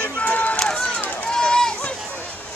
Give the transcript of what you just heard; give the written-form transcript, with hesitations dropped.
Anybody can sing.